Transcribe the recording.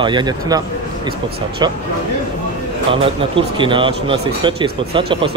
Janjetina ispod sača, a na turski način ona se ispeče ispod sača pa se